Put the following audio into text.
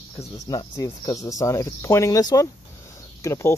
Because it's not, see, because of the sun. If it's pointing this one, it's gonna pull